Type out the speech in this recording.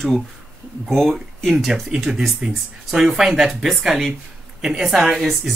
To go in depth into these things. So you find that basically an SRS is